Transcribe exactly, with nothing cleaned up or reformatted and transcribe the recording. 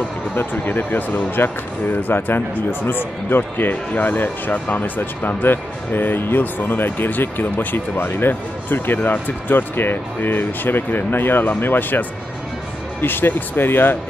Çok yakında Türkiye'de piyasada olacak. E, zaten biliyorsunuz dört G ihale şartnamesi açıklandı. E, yıl sonu ve gelecek yılın başı itibariyle Türkiye'de de artık dört G e, şebekelerinden yararlanmaya başlayacağız. İşte Xperia.